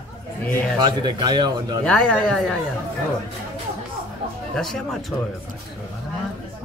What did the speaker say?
Sehr quasi der Geier und dann. Ja. So. Das ist ja mal toll. So, warte mal.